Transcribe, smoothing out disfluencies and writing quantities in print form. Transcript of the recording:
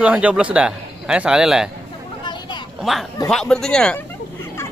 Suah coblos dah? Hanya sekali lah. Mah, tuha berarti nya.